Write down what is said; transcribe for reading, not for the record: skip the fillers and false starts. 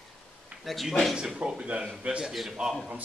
Next You think it's appropriate that an investigative officer, I'm